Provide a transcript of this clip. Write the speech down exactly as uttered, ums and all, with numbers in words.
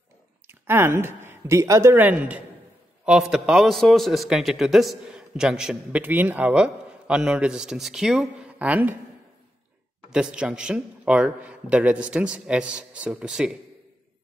And the other end of the power source is connected to this junction between our unknown resistance Q and this junction, or the resistance S, so to say.